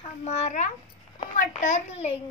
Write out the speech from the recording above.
हमारा मटर लेंगे।